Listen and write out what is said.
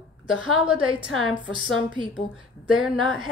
The holiday time for some people, they're not